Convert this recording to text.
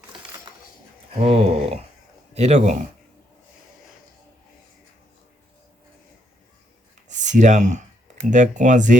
ও এরকম সিরাম, কিন্তু এক কমা যে।